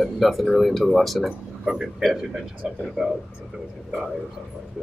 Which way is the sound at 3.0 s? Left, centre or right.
Centre.